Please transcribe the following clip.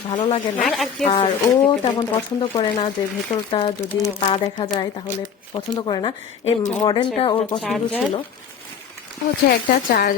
ভালো লাগে না। আর ও তেমন পছন্দ করে না যে ভেতরটা যদি পা দেখা যায় তাহলে পছন্দ করে না। এই মডেলটা ওর পছন্দ ছিল। হচ্ছে একটা চার্জার।